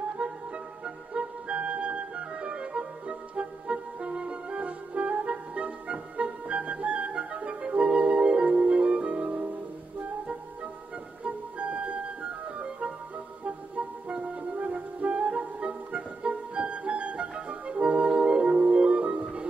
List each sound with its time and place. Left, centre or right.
0.2 s music: right
11.2 s music: right